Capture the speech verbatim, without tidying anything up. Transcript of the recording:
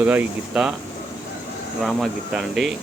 ఈ గిత్త రామ గిత్త అండి.